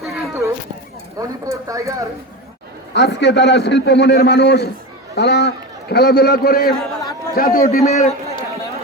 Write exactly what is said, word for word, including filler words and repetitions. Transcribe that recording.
কিন্তু মণিপুর টাইগার আজকে তারা শিল্পমনের মানুষ, তারা খেলাধুলা করে জাতীয় টিমের।